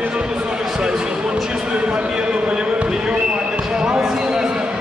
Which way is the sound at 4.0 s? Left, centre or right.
Centre.